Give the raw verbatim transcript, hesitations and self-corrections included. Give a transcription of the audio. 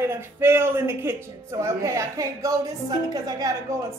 Done fell in the kitchen. So, okay, I can't go this Sunday because I got to go and